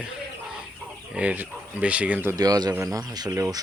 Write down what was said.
এর বেশি কিন্তু দেওয়া যাবে না আসলে।